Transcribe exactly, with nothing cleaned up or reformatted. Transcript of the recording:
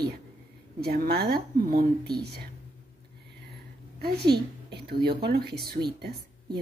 Llamada Montilla. Allí estudió con los jesuitas y